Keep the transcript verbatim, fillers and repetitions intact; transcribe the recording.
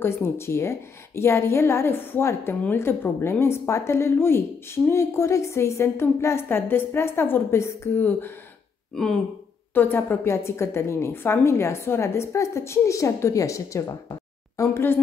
Căsnicie, iar el are foarte multe probleme în spatele lui și nu e corect să îi se întâmple asta. Despre asta vorbesc toți apropiații Cătălinei, familia, sora, despre asta. Cine și-ar dori așa ceva? În plus,